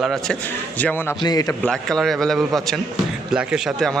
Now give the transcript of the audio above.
আছে, যেমন আপনি এটা black colour available পাচ্ছেন। ব্ল্যাকের সাথে আমার।